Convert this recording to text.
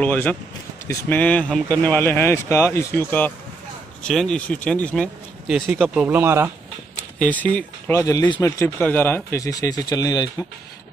Version. इसमें हम करने वाले हैं इसका ECU का चेंज, ECU change. इसमें AC का प्रॉब्लम आ रहा, AC थोड़ा जल्दी इसमें ट्रिप कर जा रहा है, AC सही से चल नहीं रहा इसमें।